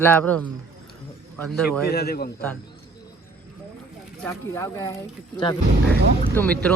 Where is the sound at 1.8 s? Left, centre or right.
Left.